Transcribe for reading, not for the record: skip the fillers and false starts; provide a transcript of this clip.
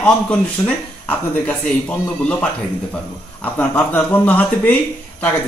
On কন্ডিশনে আপনাদের কাছে এই পণ্যগুলো পাঠিয়ে দিতে পারবো। আপনার পণ্য হাতে পেয়েই টাকা।